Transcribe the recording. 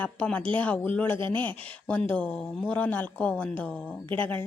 ಅಪ್ಪ ಮೊದಲೇ ಆ ಹುಲ್ಲೊಳಗೇ ಒಂದು ಮೂರೋ ನಾಲ್ಕೋ ಒಂದು ಗಿಡಗಳನ್ನ.